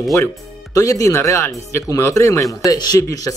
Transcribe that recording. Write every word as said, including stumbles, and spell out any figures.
Говорю, то єдина реальність, яку ми отримаємо, це ще більше.